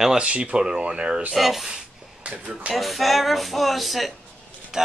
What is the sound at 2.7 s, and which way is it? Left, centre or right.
Speech, centre.